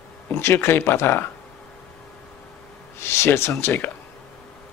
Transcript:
你就可以把它写成这个。